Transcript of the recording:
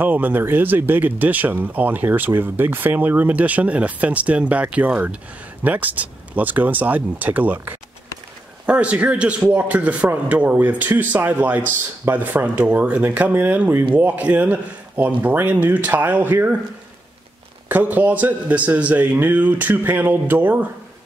Home, and there is a big addition on here, so we have a big family room addition and a fenced-in backyard. Next, let's go inside and take a look. All right, so here I just walked through the front door. We have two side lights by the front door, and then coming in, we walk in on brand new tile here. Coat closet. This is a new two-panel door.